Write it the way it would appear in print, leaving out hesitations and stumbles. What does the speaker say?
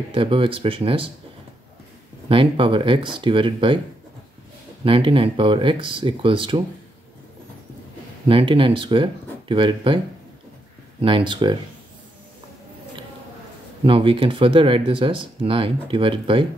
The above expression as 9 power x divided by 99 power x equals to 99 square divided by 9 square. Now we can further write this as 9 divided by